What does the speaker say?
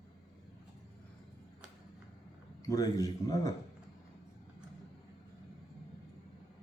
Buraya girecek bunlar da.